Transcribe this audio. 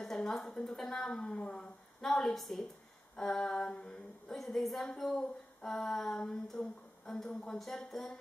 Noastre, pentru că n-au lipsit. Uite, de exemplu, într-un concert în